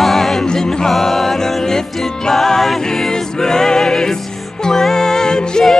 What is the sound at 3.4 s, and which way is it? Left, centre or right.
Music, centre.